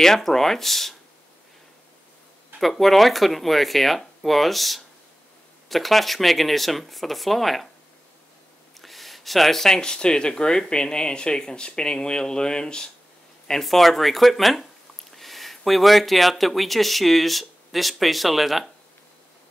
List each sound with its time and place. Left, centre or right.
0.0 s speech: centre
2.6 s speech: centre
8.7 s speech: centre; by 12.9 s left
13.5 s speech: centre